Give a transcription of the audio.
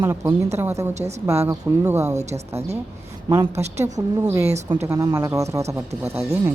మళ్ళీ పొంగిన తర్వాత వచ్చేసి బాగా ఫుల్గా వచ్చేస్తుంది. మనం ఫస్టే ఫుల్గా వేసుకుంటే కన్నా మళ్ళీ రోత రోత పట్టిపోతుంది.